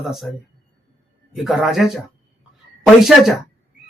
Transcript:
असावी एका राजाच्या पैशाच्या.